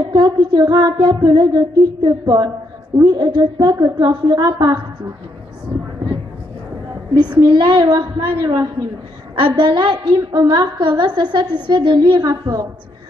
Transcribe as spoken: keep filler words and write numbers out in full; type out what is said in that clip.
Quelqu'un qui sera interpellé de qui je te parle. Oui, et j'espère que tu en feras partie. Bismillahirrahmanirrahim. Abdallah ibn Omar, qu'Allah soit satisfait de lui, rapporte.